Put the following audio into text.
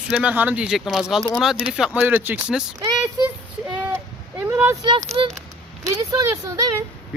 Süleyman Hanım diyecektim az kaldı. Ona drift yapmayı öğreteceksiniz. Siz Emirhan Silahsız'ın velisi oluyorsunuz değil mi?